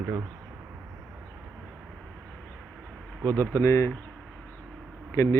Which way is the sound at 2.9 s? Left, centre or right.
Centre.